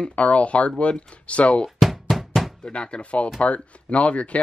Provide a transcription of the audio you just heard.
Are all hardwood, so they're not going to fall apart. And all of your